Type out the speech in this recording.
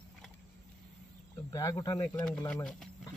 तो बैग उठाने के लिए बुलाना है।